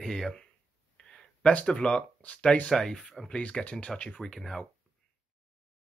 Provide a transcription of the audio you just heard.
Here. Best of luck, stay safe, and please get in touch if we can help.